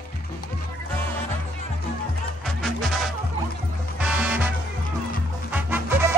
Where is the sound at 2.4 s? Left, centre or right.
Centre.